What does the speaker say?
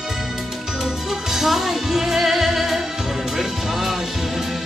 Хто кохає, Той вертає.